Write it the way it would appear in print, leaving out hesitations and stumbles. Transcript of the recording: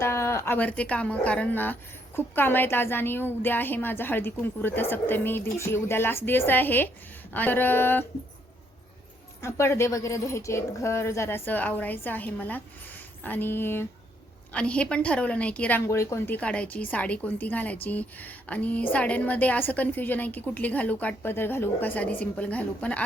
आता आवरते कामं, कारण ना खूप कामं आहेत आज आणि उद्या आहे माझा हळदी कुंकू रथसप्तमी दिवशी, उद्या लास्ट दिवस आहे. तर पडदे वगैरे धुवायचे आहेत, घर जरासं आवरायचं आहे मला. आणि आणि हे पण ठरवलं नाही की रांगोळी कोणती काढायची, साडी कोणती घालायची. आणि साड्यांमध्ये असं कन्फ्युजन आहे की कुठली घालू, काठपदर घालू का साधी सिंपल घालू. पण.